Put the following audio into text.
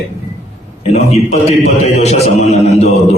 ಏನೋ 20-25 ವರ್ಷ ಸಂಬಂಧ ನಂದು ಅವ್ರದ್ದು.